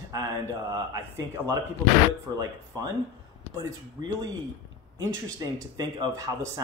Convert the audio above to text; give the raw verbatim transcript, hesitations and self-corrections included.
And uh, I think a lot of people do it for like fun, but it's really interesting to think of how the sound.